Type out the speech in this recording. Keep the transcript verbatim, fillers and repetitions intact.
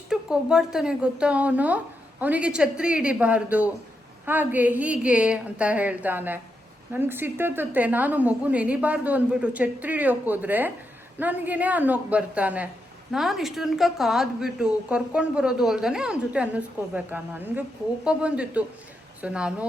ಎಷ್ಟು ಕೊಬ್ಬಾಡ್ತಾನೆ ಗೊತ್ತಾ ಅವನು. ಅವನಿಗೆ ಛತ್ರಿ ಹಿಡಿಬಾರ್ದು, ಹಾಗೆ ಹೀಗೆ ಅಂತ ಹೇಳ್ತಾನೆ. ನನಗೆ ಸಿಟ್ಟತ್ತತ್ತೆ. ನಾನು ಮಗು ನೆನಿಬಾರ್ದು ಅಂದ್ಬಿಟ್ಟು ಛತ್ರಿ ಹಿಡಿಯೋಕೆ ಹೋದ್ರೆ ನನಗೇನೆ ಅನ್ನೋಕೆ ಬರ್ತಾನೆ. ನಾನು ಇಷ್ಟು ತನಕ ಕಾದ್ಬಿಟ್ಟು ಕರ್ಕೊಂಡು ಬರೋದು ಅಲ್ದಾನೆ ಅವನ ಜೊತೆ ಅನ್ನಿಸ್ಕೋಬೇಕಾ? ನನಗೆ ಕೋಪ ಬಂದಿತ್ತು. ಸೊ ನಾನು.